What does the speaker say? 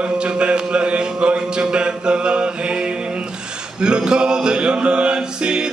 To Bethlehem, going to Bethlehem. Look over yonder and see.